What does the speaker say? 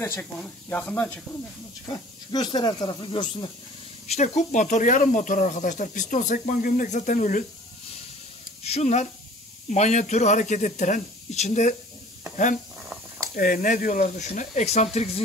Çek onu. Yakından çek oğlum, yakından çek. Ha, şu göster her tarafını görsünler. İşte kup motor, yarım motor arkadaşlar. Piston sekman gömlek zaten ölü. Şunlar manyatörü hareket ettiren, içinde hem ne diyorlardı şuna, eksantrik.